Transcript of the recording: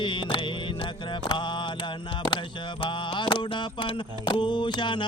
Nain कृपालन वृषभारूढपन Bhushan.